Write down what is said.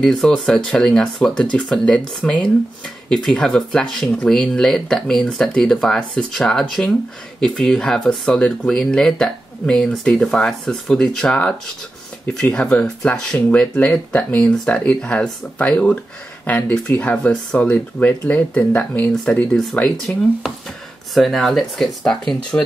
It is also telling us what the different LEDs mean. If you have a flashing green LED, that means that the device is charging. If you have a solid green LED, that means the device is fully charged. If you have a flashing red LED, that means that it has failed. And if you have a solid red LED, then that means that it is waiting. So now let's get stuck into it.